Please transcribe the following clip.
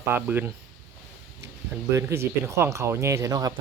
ปลาบืน อันบืนคือสิเป็นข้องเขาใหญ่แท้เนาะครับ